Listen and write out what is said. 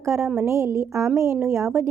ಪ್ರಕಾರ ಮನೆಯಲ್ಲಿ ಆಮೆಯನ್ನು ಯಾವ.